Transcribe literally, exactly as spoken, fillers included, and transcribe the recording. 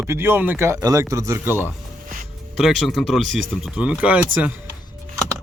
Підйомника, електродзеркала. Traction Control System тут вимикається.